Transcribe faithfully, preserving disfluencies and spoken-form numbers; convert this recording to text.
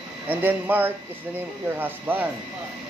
And then Mark is the name of your husband. Po.